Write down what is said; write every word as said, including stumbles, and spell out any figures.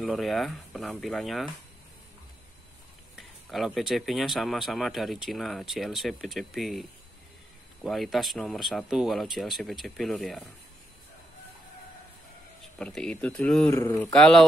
Lur ya penampilannya. Kalau P C B nya sama-sama dari Cina, J L C P C B. Kualitas nomor satu kalau J L C P C B lur ya. Seperti itu dulur. Kalau